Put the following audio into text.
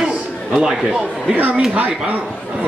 I like it. You got me hype. I don't.